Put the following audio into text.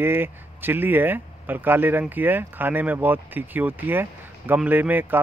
ये चिल्ली है पर काले रंग की है, खाने में बहुत तीखी होती है। गमले में।